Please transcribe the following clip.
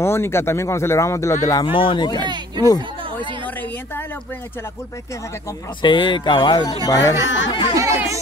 Mónica también cuando celebramos de los de la Mónica. Hoy si no revienta, le pueden echar la culpa, es que esa que compró. Sí, cabal, bajé.